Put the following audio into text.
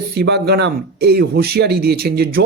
শিবজ্ঞানম এই হুঁশিয়ারি দিয়েছেন যে।